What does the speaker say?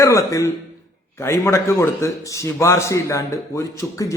കേരളത്തിൽ കൈമടക്ക് കൊടുത്ത് ശുപാർശയില്ലാണ്ട് ഒരു ചുക്കും.